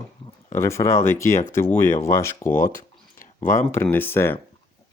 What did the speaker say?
Реферал, який активує ваш код, вам принесе.